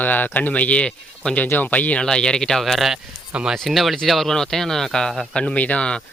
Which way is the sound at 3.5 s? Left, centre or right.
Centre.